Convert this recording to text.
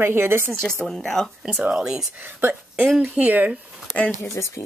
Right here, this is just the window, and so are all these. But in here, and here's this piece.